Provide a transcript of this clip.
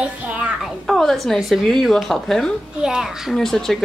Oh, that's nice of you. You will help him. Yeah. And you're such a good